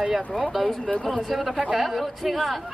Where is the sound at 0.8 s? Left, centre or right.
Left.